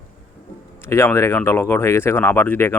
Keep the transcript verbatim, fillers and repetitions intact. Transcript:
এই যে আমাদের অ্যাকাউন্টটা লগ আউট হয়ে গেছে। এখন আবার যদি অ্যাকাউন্ট